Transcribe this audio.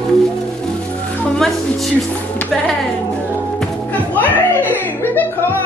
How much did you spend? Cause wait, read the card.